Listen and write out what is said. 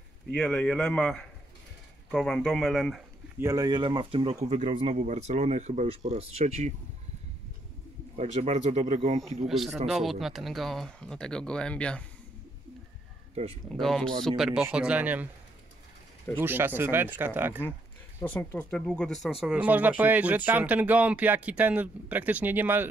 Jelle Jellema, Kowan Domelen. Jelle Jellema w tym roku wygrał znowu Barcelonę, chyba już po raz trzeci. Także bardzo dobre gołąbki, długodystansowe. Rodowód na tego gołębia. Też gołąb z super pochodzeniem. Też dłuższa sylwetka, samiczka. Tak. Mhm. To są te długodystansowe. No można powiedzieć, że tamten gołąb, jak i ten praktycznie nie ma.